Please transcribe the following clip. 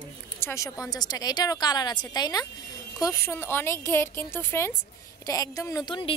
650 টাকা। এটারও কালার আছে তাই না? খুব সুন্দর, অনেক ঘের কিন্তু ফ্রেন্ডস, এটা একদম নতুন।